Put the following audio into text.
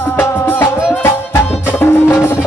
(no speech)